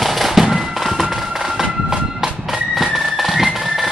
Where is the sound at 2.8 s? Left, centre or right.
Centre.